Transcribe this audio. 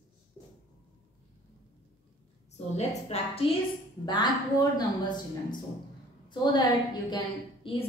So let's practice backward numbers, children, so that you can easily.